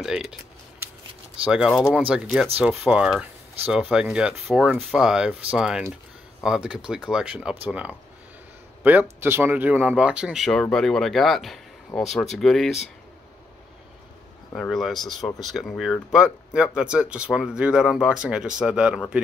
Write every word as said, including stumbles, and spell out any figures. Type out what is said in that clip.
Eight. So I got all the ones I could get so far. So if I can get four and five signed, I'll have the complete collection up till now. But yep, just wanted to do an unboxing, show everybody what I got, all sorts of goodies. I realize this focus is getting weird, but yep, that's it. Just wanted to do that unboxing. I just said that. I'm repeating.